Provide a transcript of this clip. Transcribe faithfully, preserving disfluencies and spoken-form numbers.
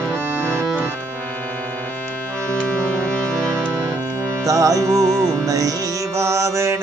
தாய் ஊனை வாவென.